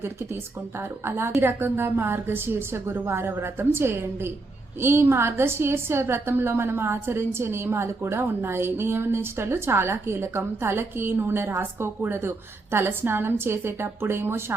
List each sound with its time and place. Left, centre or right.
0.8 s a woman's voice: right